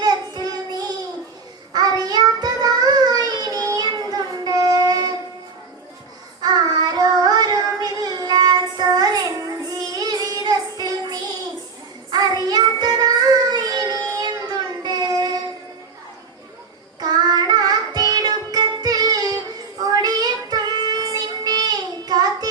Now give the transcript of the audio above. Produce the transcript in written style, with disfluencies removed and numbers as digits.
നീ അറിയാത്തതായി ഇനി എന്തുണ്ട്? ആരോരുമില്ലാത്തൊരെൻ ജീവിതത്തിൽ നീ അറിയാത്തതായി ഇനി എന്തുണ്ട്? കാണാത്തിടുക്കത്തിൽ ഓടിയെത്തും നിന്നെ. കാത്തി.